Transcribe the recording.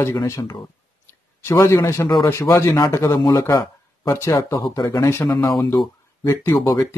ಗಣೇಶನ್ರವರು. ಶಿವಾಜಿ ಗಣೇಶನ್ರವರ ಶಿವಾಜಿ ನಾಟಕದ ಮೂಲಕ ಪರಿಚಯ ಆಗ್ತಾ ಹೋಗ್ತಾರೆ. ಗಣೇಶನನ್ನ ಒಂದು ವ್ಯಕ್ತಿ, ಒಬ್ಬ ವ್ಯಕ್ತಿ.